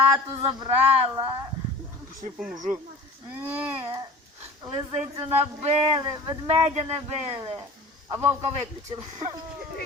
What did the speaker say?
Хату забрала. Пішли, поможу. Ні, лисицю набили, ведмедя не били, а вовка виключили.